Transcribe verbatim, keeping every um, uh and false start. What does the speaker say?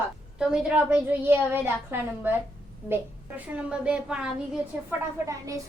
તો મિત્રો, આપણે જોઈએ હવે દાખલા નંબર બે. પ્રશ્ન નંબર બે પણ આવી ગયો છે. ફટાફટ આને.